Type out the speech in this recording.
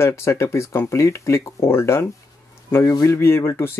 That setup is complete, click all done. Now you will be able to see.